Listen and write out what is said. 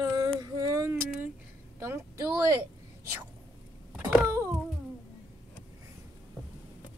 Don't do it. Boom.